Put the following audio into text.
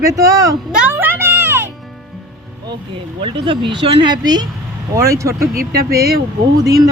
তো দৌড়াবে। ওকে, বল্টু তো ভীষণ হ্যাপি ওর ওই ছোট্ট গিফটটা পেয়ে। বহুদিন।